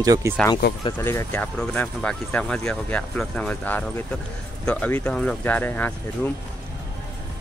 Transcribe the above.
जो कि शाम को पता चलेगा क्या प्रोग्राम है। बाकी समझ गए हो गया आप लोग, समझदार हो गए। तो अभी तो हम लोग जा रहे हैं यहाँ से रूम।